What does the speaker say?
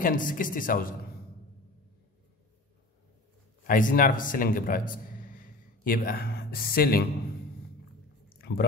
كان 60,000. عايزين نعرف ال selling price، يبقى ال selling.